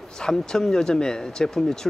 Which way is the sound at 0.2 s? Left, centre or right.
Centre.